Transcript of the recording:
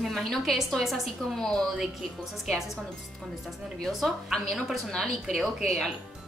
Me imagino que esto es así como de que cosas que haces cuando estás nervioso. A mí en lo personal, y creo que